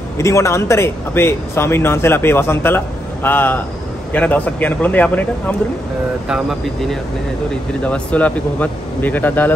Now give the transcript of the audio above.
ඉතින් ඔන්න අන්තරේ අපේ ස්වාමීන් වහන්සේලා අපේ වසන්තලා යන දවසක් කියන්න පුළුවන්ද යාපනයට හාමුදුරනේ? තාම අපි දිනයක් නැහැ. ඒතකොට ඉදිරි දවස්වල අපි කොහොමත් මේකට අදාළව.